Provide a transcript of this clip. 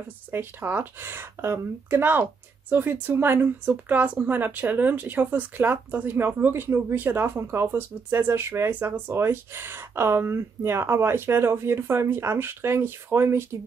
Es ist echt hart. Genau. So viel zu meinem Subglas und meiner Challenge. Ich hoffe, es klappt, dass ich mir auch wirklich nur Bücher davon kaufe. Es wird sehr, sehr schwer, ich sage es euch. Ja, aber ich werde auf jeden Fall mich anstrengen. Ich freue mich, die